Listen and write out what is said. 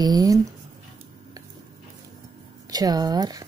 3 4।